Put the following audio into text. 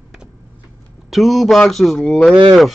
Two boxes left.